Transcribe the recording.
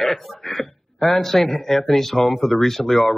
And St. Anthony's Home for the recently